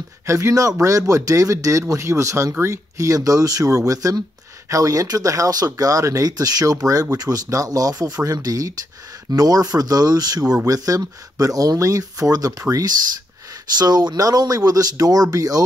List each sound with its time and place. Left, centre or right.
0.3 s speech: right
13.7 s speech: right